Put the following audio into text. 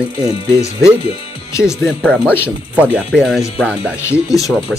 In this video, she's doing promotion for the appearance brand that she is representing.